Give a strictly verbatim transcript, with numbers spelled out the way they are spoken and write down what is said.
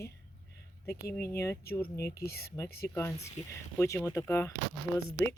Такі мініатюрні, якісь мексиканські. Потім отака гвоздика.